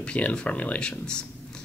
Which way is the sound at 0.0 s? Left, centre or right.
Left.